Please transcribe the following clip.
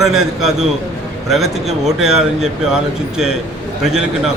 అనేది కాదు, ప్రగతికి ఓటేయాలని చెప్పి ఆలోచించే ప్రజలకి నా.